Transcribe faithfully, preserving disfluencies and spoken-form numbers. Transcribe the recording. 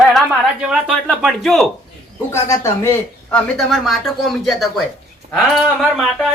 પહેલા મારા જેવડા તો એટલે ભણજો. હું કાકા, તમે અમે તમારા માટે કોમ જતા કોઈ. હા, અમાર માટે.